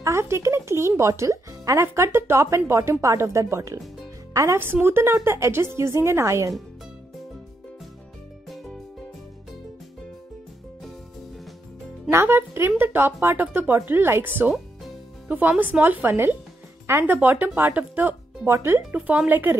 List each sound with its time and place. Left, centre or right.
0.0 s speech: right
4.8 s a woman's voice: right
12.3 s a woman's voice: right
18.4 s a woman's voice: right
18.9 s speech: right